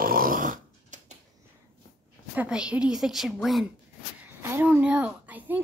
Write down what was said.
Pepe, who do you think should win? I don't know. I think